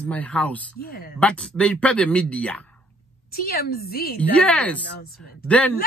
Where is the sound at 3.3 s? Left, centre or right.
Left.